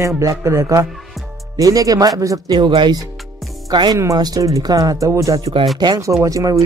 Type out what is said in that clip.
Black colour का। लेने के बाद आप सकते हो guys Kine master लिखा था वो जा चुका है। Thanks for watching my video.